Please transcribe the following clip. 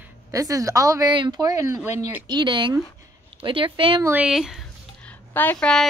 This is all very important when you're eating with your family. Bye, Fry.